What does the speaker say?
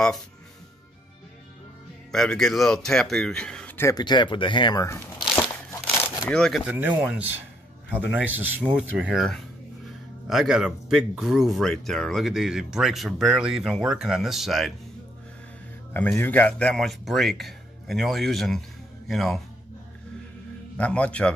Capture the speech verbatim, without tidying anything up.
Off. I have to get a little tappy, tappy tap with the hammer. You look at the new ones, how they're nice and smooth through here. I got a big groove right there. Look at these. The brakes are barely even working on this side. I mean, you've got that much brake, and you're only using, you know, not much of it.